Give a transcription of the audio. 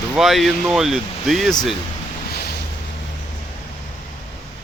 2.0 дизель.